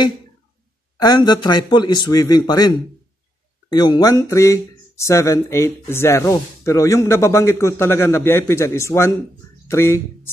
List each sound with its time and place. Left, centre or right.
0.9 s speech: centre